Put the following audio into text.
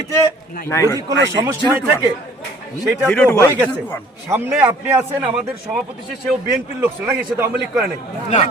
যদি কোনো সমস্যা হয়ে থাকে সেটা তো হয়ে গেছে। সামনে আপনি আছেন, আমাদের সভাপতি, সেও বিএনপির লোক ছিল নাকি? সে তো আওয়ামী লীগ করে নাই।